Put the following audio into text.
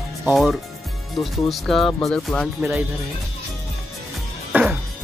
और दोस्तों उसका मदर प्लांट मेरा इधर है।